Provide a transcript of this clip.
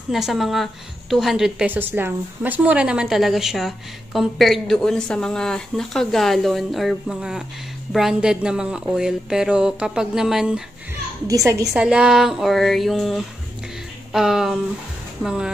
Nasa mga 200 pesos lang. Mas mura naman talaga siya compared doon sa mga nakagalon or mga branded na mga oil. Pero kapag naman gisa-gisa lang or yung mga